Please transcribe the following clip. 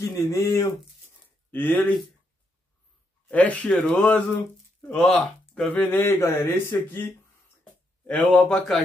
Pequenininho. E ele é cheiroso. Ó, tá vendo aí, galera? Esse aqui é o abacaxi.